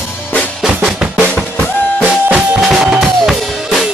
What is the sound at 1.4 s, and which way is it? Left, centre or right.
Music, left.